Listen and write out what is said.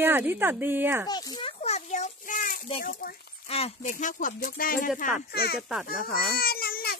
อ่ะที่ตัดดีอ่ะ เด็ก5 ขวบยกได้ เด็ก อ่ะเด็ก5 ขวบยกได้ เราจะ นะคะ ตัดเราจะตัดนะคะ น้ำหนัก